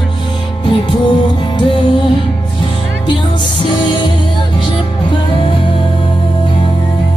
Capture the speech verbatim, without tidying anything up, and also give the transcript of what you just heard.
Mais pour deux, bien sûr, j'ai peur.